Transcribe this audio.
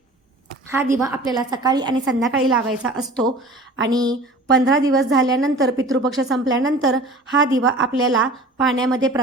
हा दिवा आपल्याला सकाळी आणि संध्याकाळी लावायचा असतो आणि 15 दिवस झाल्यानंतर, पितृपक्ष संपल्यानंतर हा दिवा आपल्याला पाण्यामध्ये.